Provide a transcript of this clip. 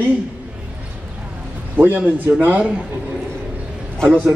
Voy a mencionar a los